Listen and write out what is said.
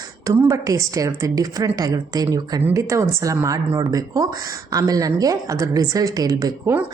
ತುಂಬ ಟೇಸ್ಟಿಯಾಗಿರುತ್ತೆ, ಡಿಫ್ರೆಂಟ್ ಆಗಿರುತ್ತೆ. ನೀವು ಖಂಡಿತ ಒಂದು ಸಲ ಮಾಡಿ ನೋಡಬೇಕು. ಆಮೇಲೆ ನನಗೆ ಅದರ ರಿಸಲ್ಟ್ ಹೇಳಬೇಕು.